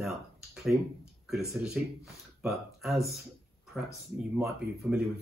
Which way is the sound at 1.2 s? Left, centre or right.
Centre.